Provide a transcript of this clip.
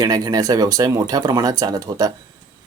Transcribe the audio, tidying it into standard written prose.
देण्याघेण्याचा व्यवसाय मोठ्या प्रमाणात चालत होता.